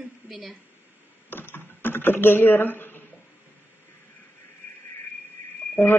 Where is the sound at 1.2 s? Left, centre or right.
Left.